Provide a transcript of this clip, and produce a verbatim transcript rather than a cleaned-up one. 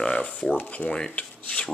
I have four point three.